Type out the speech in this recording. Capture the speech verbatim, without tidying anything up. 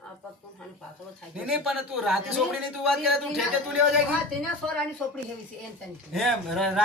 આ પગ પણ હાનો પાતળો થાય. નહીં નહીં, પણ તું રાતે સોપડીની તું વાત કરે, તું ઠેકે તું લેવા જાય. હા, તેના સોરાની સોપડી હેવી છે એમ તને. એમ.